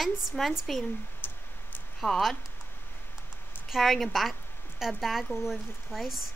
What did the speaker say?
Mine's been hard. Carrying a bag all over the place.